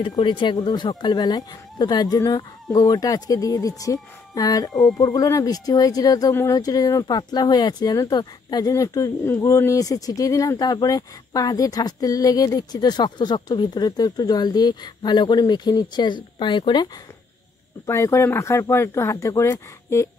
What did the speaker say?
করেছে একদম সকালবেলায়, তো তার জন্য গোবরটা আজকে দিয়ে দিচ্ছি। আর ওপরগুলো না বৃষ্টি হয়েছিল তো মনে হচ্ছিলো যেন পাতলা হয়ে আছে জানো তো, তার জন্য একটু গুঁড়ো নিয়ে এসে ছিটিয়ে দিলাম। তারপরে পা দিয়ে ঠাসতে লেগে দেখছি তো শক্ত শক্ত ভিতরে, তো একটু জল দিয়ে ভালো করে মেখে নিচ্ছে। আর পায়ে করে মাখার পর একটু হাতে করে।